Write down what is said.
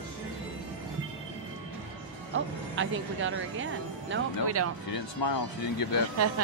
Oh, I think we got her again. No, we don't. She didn't smile. She didn't give that.